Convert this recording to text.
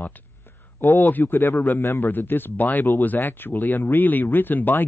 Oh, if you could ever remember that this Bible was actually and really written by